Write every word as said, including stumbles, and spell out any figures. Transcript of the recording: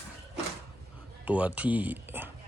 ตัวที่